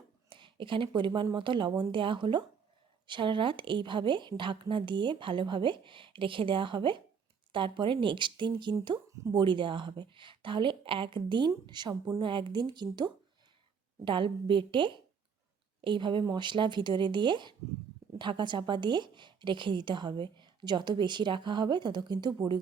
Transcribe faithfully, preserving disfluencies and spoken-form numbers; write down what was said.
এখানে পরিমাণ মতো লবণ দেওয়া হলো। সারা রাত এইভাবে ঢাকনা দিয়ে ভালোভাবে রেখে দেওয়া হবে। তারপরে নেক্সট দিন কিন্তু বড়ি দেওয়া হবে। তাহলে একদিন, সম্পূর্ণ একদিন কিন্তু ডাল বেটে এইভাবে মশলা ভিতরে দিয়ে ঢাকা চাপা দিয়ে রেখে দিতে হবে। যত বেশি রাখা হবে তত কিন্তু বড়ি।